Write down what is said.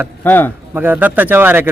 मग दत्ताच्या वाऱ्या.